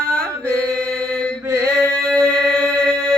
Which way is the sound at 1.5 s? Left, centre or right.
Right.